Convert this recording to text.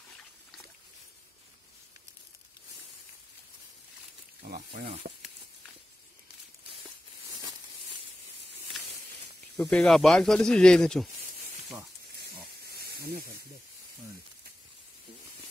Olha lá, põe lá. Eu pegar a bike só desse jeito, né, tio? Só, ó. Olha.